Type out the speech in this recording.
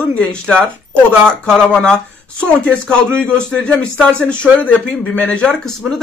Gençler. O da karavana. Son kez kadroyu göstereceğim. İsterseniz şöyle de yapayım. Bir menajer kısmını da